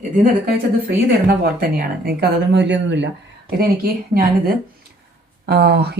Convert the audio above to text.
ഇതിൽ നിന്ന് എടുക്കാൻ വെച്ചത് ഫ്രീ തരുന്ന പോലെ തന്നെയാണ്. എനിക്കതൊന്നും വലിയൊന്നുമില്ല. ഇതെനിക്ക് ഞാനിത്.